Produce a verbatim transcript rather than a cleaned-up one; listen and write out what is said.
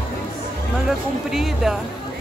Manga comprida.